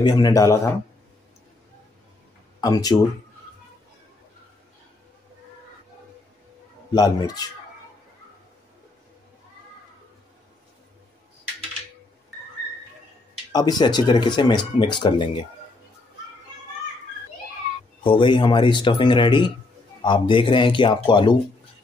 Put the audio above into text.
भी हमने डाला था अमचूर, लाल मिर्च। अब इसे अच्छी तरीके से मिक्स कर लेंगे। हो गई हमारी स्टफिंग रेडी। आप देख रहे हैं कि आपको आलू।